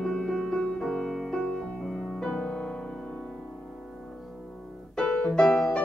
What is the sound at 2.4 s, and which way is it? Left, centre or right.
Music, centre.